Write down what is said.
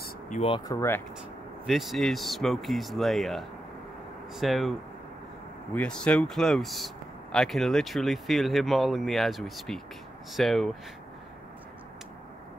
You are correct. This is Smokey's lair. So, we are so close, I can literally feel him mauling me as we speak. So,